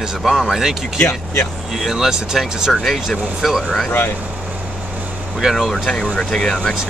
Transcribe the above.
Is a bomb. I think you can't, unless the tank's a certain age, they won't fill it, right? Right. We got an older tank. We're going to take it down to Mexico.